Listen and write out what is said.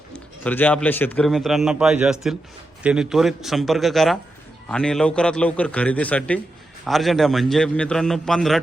तर जे आपल्या शेतकरी मित्रांना पाहिजे असतील त्यांनी त्वरित संपर्क करा आणि लवकरात लवकर खरेदीसाठी अर्जंट आहे. म्हणजे मित्रांनो, 15.